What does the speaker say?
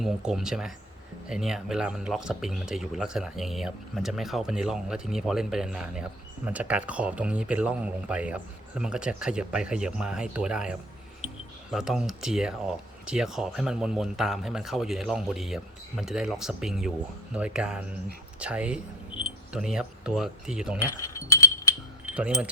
วงกลมใช่ไหม ไอเนี้ยเวลามันล็อกสปริงมันจะอยู่ลักษณะอย่างนี้ครับ มันจะไม่เข้าไปในร่อง แล้วทีนี้พอเล่นไปนานๆเนี่ยครับ มันจะกัดขอบตรงนี้เป็นร่องลงไปครับ แล้วมันก็จะขยับไปขยับมาให้ตัวได้ครับ เราต้องเจียออก เจียขอบให้มันมนๆตามให้มันเข้าไปอยู่ในร่องพอดีครับ มันจะได้ล็อกสปริงอยู่ โดยการใช้ ตัวนี้ครับ ตัวที่อยู่ตรงเนี้ย ตัวนี้มัน